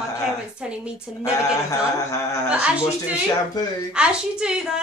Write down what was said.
My parents telling me to never get it done. But as you do, shampoo. As you do though.